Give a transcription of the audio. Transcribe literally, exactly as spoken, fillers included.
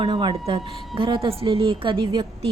वाढतात. घरात असलेली एखादी व्यक्ती.